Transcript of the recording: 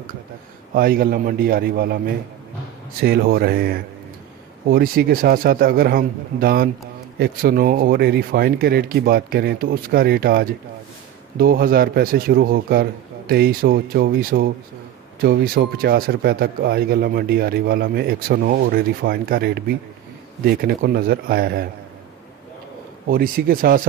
आज गल्ला मंडी आरिफवाला में सेल हो रहे हैं। और इसी के साथ साथ अगर हम धान 109 और एरी फाइन के रेट की बात करें तो उसका रेट आज 2000 रुपये से शुरू होकर 2300, 2400, 2450 रुपये तक आज गल्ला मंडी आरिफवाला में 109 और एरी फाइन का रेट भी देखने को नज़र आया है। और इसी के साथ।